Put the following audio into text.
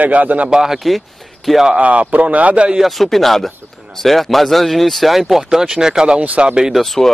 Pegada na barra aqui, que é a pronada e a supinada, certo? Mas antes de iniciar, é importante, né, cada um sabe aí da sua